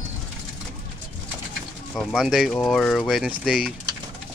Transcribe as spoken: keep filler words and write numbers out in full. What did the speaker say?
Oh, Monday or Wednesday.